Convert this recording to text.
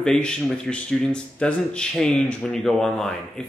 Motivation with your students doesn't change when you go online. If